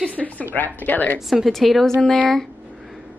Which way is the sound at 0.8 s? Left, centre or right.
Left.